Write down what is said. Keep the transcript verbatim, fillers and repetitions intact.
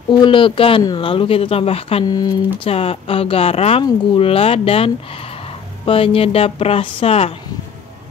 Ulekan, lalu kita tambahkan garam, gula, dan penyedap rasa.